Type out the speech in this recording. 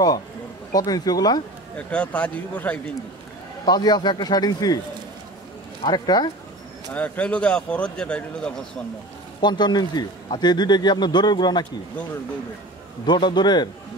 কত ইঞ্চি ওগুলা? একটা তাজি 60 ইঞ্চি। তাজি আছে একটা 60 ইঞ্চি, আরেকটা? একটা হইল গা খরচ যেটা, এটা হইল গা 55। 55 ইঞ্চি। আচ্ছা, এই দুইটা কি আপনার দৌড়ের গুড়া নাকি? দৌড়ের, দৌড়ের। দুটা দৌড়ের।